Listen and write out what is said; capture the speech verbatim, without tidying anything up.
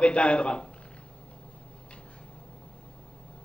Prétendre.